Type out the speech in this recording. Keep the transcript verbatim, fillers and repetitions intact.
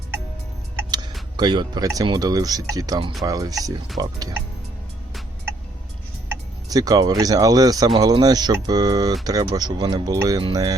Койот, перед цим удаливши ті там файли всі в папки. Цікаво, різні, але саме головне, щоб е, треба, щоб вони були не.